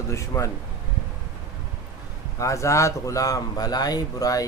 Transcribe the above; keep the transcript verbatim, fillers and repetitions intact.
दुश्मन, आज़ाद ग़ुलाम, भलाई बुराई।